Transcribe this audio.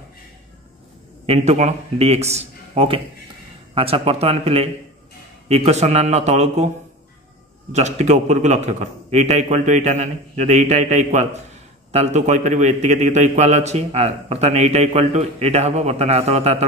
Into କ'ଣ? Dx, okay. ଆଚ୍ଛା, ବର୍ତ୍ତମାନ ପିଲେ ଇକ୍ୱେସନ୍ ନ ତଳକୁ ଜଷ୍ଟ ଟିକେ ଉପରକୁ ଲକ୍ଷ୍ୟ କର। ଏଇଟା ଇକ୍ୱାଲ୍ ଟୁ ଏଇଟା ନା ନାହିଁ? ଯଦି ଏଇଟା ଏଇଟା ଇକ୍ୱାଲ୍, ତାହେଲେ ତୁ କହିପାରିବୁ ଏତିକି ଏତିକି ତ ଇକ୍ୱାଲ୍ ଅଛି। ବର୍ତ୍ତମାନ ଏଇଟା ଇକ୍ୱାଲ୍ ଟୁ ଏଇଟା ହେବ। ବର୍ତ୍ତମାନ ଆ ତଳ ତା ତଳ।